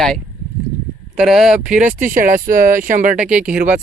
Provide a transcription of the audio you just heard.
आहे. तर फिरस्ती शेळ्या 100% एक हिरवा.